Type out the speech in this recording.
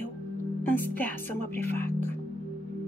În stea să mă prefac.